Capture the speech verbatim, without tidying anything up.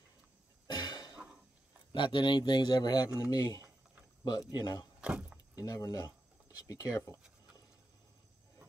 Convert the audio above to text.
Not that anything's ever happened to me, but you know, you never know. Just be careful.